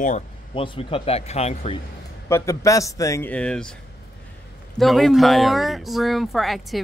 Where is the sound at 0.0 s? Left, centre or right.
Left.